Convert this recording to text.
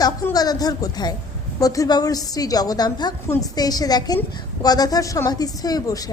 তখন গদাধর কোথায়? মথুরবাবুর স্ত্রী জগদাম্বা খুঁজতে এসে দেখেন গদাধর সমাধিস্থ হয়ে বসে।